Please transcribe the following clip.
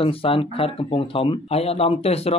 ឹងសែន ខេត្តកំពង់ធំ ឯកឧត្តមទេសរ